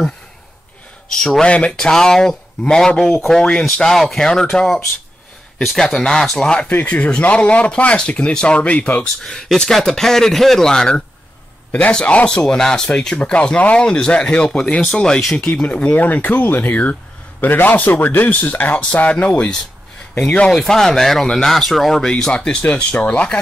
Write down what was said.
Ceramic tile, marble, Corian style countertops. It's got the nice light fixtures. There's not a lot of plastic in this RV, folks. It's got the padded headliner. But that's also a nice feature because not only does that help with insulation, keeping it warm and cool in here, but it also reduces outside noise. And you only find that on the nicer RVs like this Dutch Star. Like I